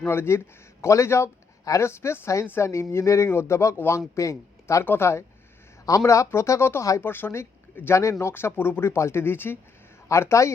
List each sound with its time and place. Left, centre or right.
0.0 s speech: left
10.1 s speech: left